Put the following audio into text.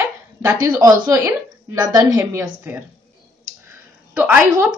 That is also in northern hemisphere. तो I hope.